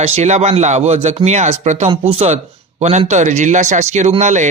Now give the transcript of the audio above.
शेला बांधला व जखमी प्रथम पुसद व नंतर जिल्हा शासकीय रुग्णालय.